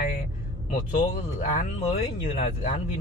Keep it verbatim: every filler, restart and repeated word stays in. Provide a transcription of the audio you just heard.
Một số dự án mới như là dự án Vin.